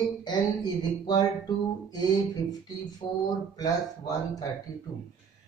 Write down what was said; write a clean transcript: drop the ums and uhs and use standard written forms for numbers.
N is equal to A54 plus 132।